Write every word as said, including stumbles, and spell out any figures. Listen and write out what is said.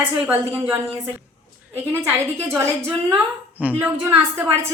আছে, ওই কল থেকে জল নিয়ে এসে। এখানে চারিদিকে জলের জন্য লোকজন আসতে পারছে।